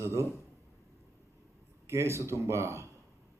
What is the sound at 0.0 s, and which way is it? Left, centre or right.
Speech, right.